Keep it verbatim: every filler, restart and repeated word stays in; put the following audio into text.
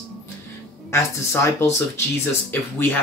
As disciples of Jesus, if we have